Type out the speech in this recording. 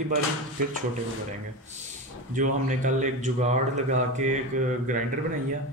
बारी फिर छोटे को करेंगे। जो हमने कल एक जुगाड़ लगा के एक ग्राइंडर बनाई है।